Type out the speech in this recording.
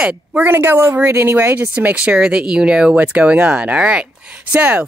We're going to go over it anyway, just to make sure that you know what's going on. All right. So